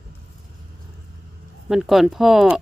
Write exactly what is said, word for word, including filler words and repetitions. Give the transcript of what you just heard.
มันก่อนพ่อ